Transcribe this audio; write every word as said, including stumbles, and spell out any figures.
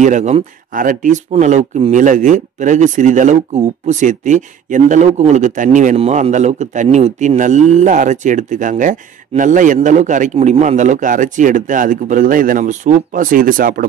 சீரகம், அரை டீஸ்பூன் அளவுக்கு மிளகு, பிறகு சிறிதளவுக்கு உப்பு சேர்த்து எந்த அளவுக்கு உங்களுக்கு தண்ணி வேணுமோ அந்த அளவுக்கு தண்ணி ஊற்றி நல்லா அரைச்சி எடுத்துக்காங்க. நல்லா எந்த அளவுக்கு அரைக்க முடியுமோ அந்த அளவுக்கு அரைச்சி எடுத்து அதுக்கு பிறகு தான் இதை நம்ம சூப்பாக செய்து சாப்பிட.